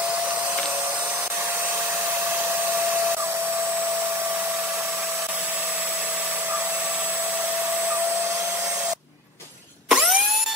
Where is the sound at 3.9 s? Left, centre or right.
Right.